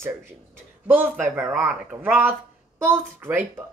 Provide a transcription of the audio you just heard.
Sergeant, both by Veronica Roth, both great books.